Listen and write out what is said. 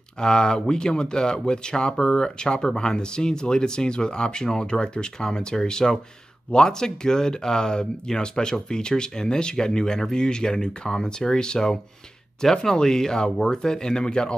Weekend with Chopper, Chopper behind the scenes, deleted scenes with optional director's commentary. So lots of good, you know, special features in this. You got new interviews, you got a new commentary. So definitely worth it. And then we got